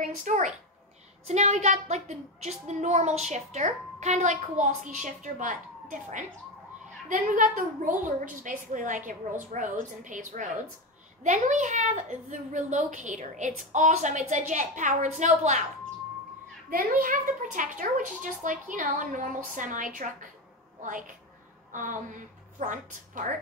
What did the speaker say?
Story. So now we got like just the normal shifter, kind of like Kowalski shifter, but different. Then we got the roller, which is basically like it rolls roads and paves roads. Then we have the relocator. It's awesome. It's a jet-powered snowplow. Then we have the protector, which is just like, you know, a normal semi-truck, like, front part.